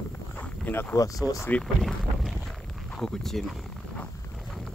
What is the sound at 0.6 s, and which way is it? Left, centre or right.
Speech, left.